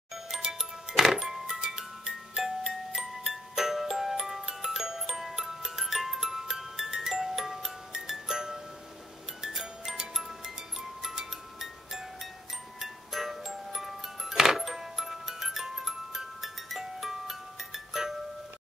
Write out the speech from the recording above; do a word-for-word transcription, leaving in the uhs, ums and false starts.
(no speech)